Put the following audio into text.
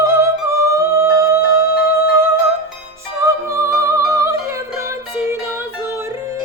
Шукає вранці на зорі.